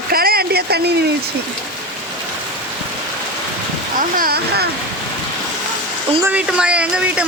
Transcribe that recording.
கடையாண்டியா தண்ணி நின்றுச்சு. ஆஹா ஆஹா, உங்கள் வீட்டு மழை எங்கள் வீட்டு.